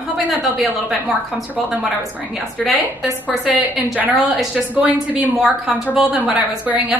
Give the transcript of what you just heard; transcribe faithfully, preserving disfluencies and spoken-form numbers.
I'm hoping that they'll be a little bit more comfortable than what I was wearing yesterday. This corset in general is just going to be more comfortable than what I was wearing yesterday.